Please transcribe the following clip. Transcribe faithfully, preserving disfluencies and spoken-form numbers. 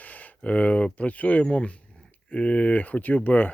Е, Працюємо і хотів би.